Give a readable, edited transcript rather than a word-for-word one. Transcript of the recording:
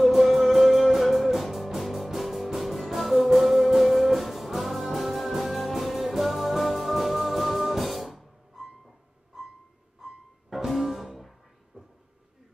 Words, in other words, I love.